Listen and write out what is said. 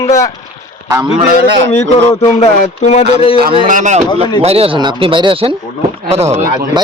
আমরা যদি এরকম ই করো তোমরা, তোমাদের এই বাইরে আসেন, আপনি বাইরে আসেন, কথা হবে।